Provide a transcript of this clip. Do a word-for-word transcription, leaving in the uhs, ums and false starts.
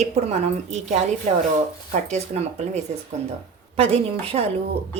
ఇప్పుడు మనం ఈ క్యాలీఫ్లవర్ కట్ చేసుకున్న ముక్కల్ని వేసేసుకుందాం. పది నిమిషాలు.